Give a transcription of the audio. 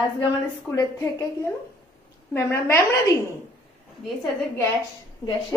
আজকে আমাদের স্কুলের থেকে কি জানো ম্যামরা দিইনি, দিয়েছে আজকে গ্যাসে।